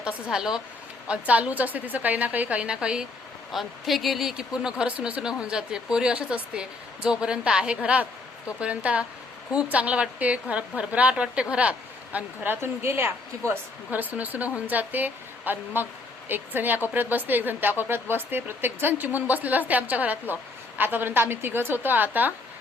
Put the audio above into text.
तसं झालं. आणि चालूच असते तिचं काही ना काही, काही ना काही. आणि ते गेली की पूर्ण घर सुनं सुनं होऊन जाते. पोरी अशाच असते, जोपर्यंत आहे घरात तोपर्यंत खूप चांगलं वाटते, घर भरभराट वाटते घरात. आणि घरातून गेल्या की बस घर सुनं सुनं होऊन जाते. आणि मग एक जण या कोपऱ्यात बसते, एक जण त्या कोपऱ्यात बसते, प्रत्येक जण चिमून बसलेलं असते आमच्या घरातलं. आतापर्यंत आम्ही तिघंच होतो, आता.